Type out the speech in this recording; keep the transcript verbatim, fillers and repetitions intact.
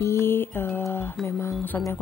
Uh, memang suami aku.